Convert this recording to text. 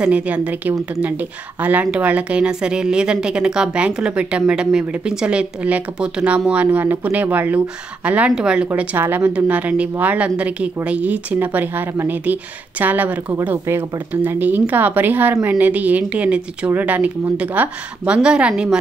అనేది అందరికీ ఉంటుందండి. అలాంటి వాళ్ళకైనా సరే, లేదంటే కనుక బ్యాంకులో పెట్టాం మేడం మేము విడిపించలేకపోతున్నాము అని అనుకునే వాళ్ళు, అలాంటి వాళ్ళు కూడా చాలామంది ఉన్నారండి. వాళ్ళందరికీ కూడా ఈ చిన్న పరిహారం అనేది చాలా వరకు కూడా ఉపయోగపడుతుందండి. ఇంకా ఆ పరిహారం అనేది ఏంటి అనేది చూడడానికి ముందుగా బంగారాన్ని